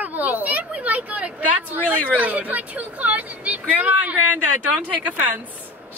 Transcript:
You said we might go to Grandma. That's really rude. Put two cars and didn't Grandma and Granddad, don't take offense.